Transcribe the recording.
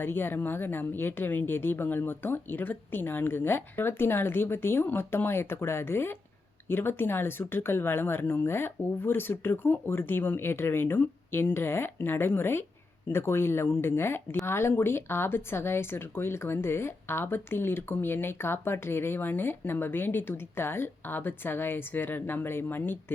பரிகாரமாக நாம் ஏற்ற வேண்டிய தீபங்கள் மொத்தம் 24ங்க. 24 தீபத்தையும் மொத்தமாக ஏற்றக்கூடாது. 24 சுற்றுக்கள் வலம் வரணுங்க. ஒவ்வொரு சுற்றுக்கும் ஒரு தீபம் ஏற்ற வேண்டும் என்ற நடைமுறை இந்த கோயிலில் உண்டுங்க. ஆலங்குடி ஆபத் சகாயேஸ்வரர் கோயிலுக்கு வந்து ஆபத்தில் இருக்கும் என்னை காப்பாற்ற இறைவான்னு நம்ம வேண்டி துதித்தால் ஆபத் சகாயேஸ்வரர் நம்மளை மன்னித்து.